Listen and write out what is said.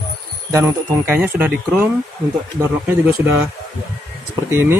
Dan untuk tungkainya sudah di chrome, untuk door locknya juga sudah seperti ini.